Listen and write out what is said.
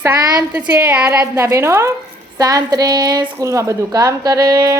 શાંત છે આરાધના બેનો, શાંત રે, સ્કૂલમાં બધું કામ કરે.